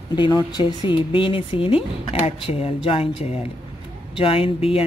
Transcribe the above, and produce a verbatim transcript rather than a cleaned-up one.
Denote చేసి బీని సిని add చేయాలి, జాయిన్ చేయాలి. Join B.